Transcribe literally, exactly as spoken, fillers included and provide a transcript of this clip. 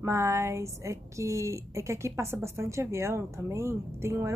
Mas é que, é que aqui passa bastante avião também, tem um